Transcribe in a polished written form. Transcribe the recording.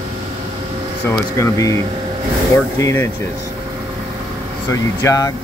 So it's going to be 14 inches. So you jog.